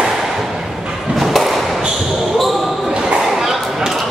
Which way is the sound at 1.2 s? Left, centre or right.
Centre.